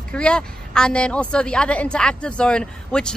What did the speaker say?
Korea, and then also the other interactive zone, which